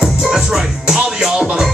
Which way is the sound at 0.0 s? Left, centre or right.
Centre.